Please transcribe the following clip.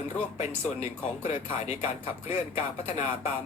ร่วมเป็นส่วนหนึ่งของเครือข่ายในการขับเคลื่อนการพัฒนาตาม